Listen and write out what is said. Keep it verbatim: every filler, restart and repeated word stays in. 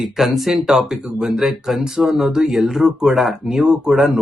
ಈ ಕನ್ಸಿನ ಟಾಪಿಕ್ ಬಂದ್ರೆ, ಕನ್ಸು ಅನ್ನೋದು ಎಲ್ರೂ ಕೂಡ, ನೀವು ಕೂಡ.